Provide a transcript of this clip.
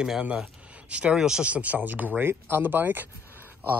Man, the stereo system sounds great on the bike.